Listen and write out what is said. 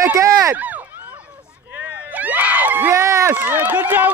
Kick it! Yes! Yeah, good job.